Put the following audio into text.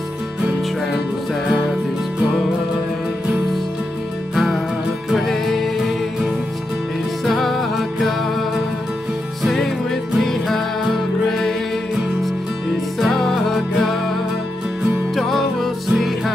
And trembles at his voice. How great is our God? Sing with me, how great is our God? And all will see.